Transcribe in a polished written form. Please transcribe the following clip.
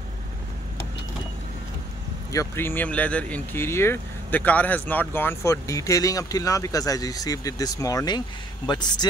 Your premium leather interior. The car has not gone for detailing up till now because I received it this morning, but still.